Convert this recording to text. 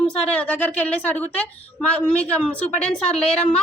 Sir దగ్గరికి వెళ్ళేసి అడిగితే మీకు సూపరింటెండెంట్ సార్ లేరమ్మా.